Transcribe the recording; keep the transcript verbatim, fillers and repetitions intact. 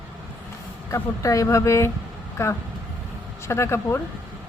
কাপড়টা এভাবে সাদা কাপড়।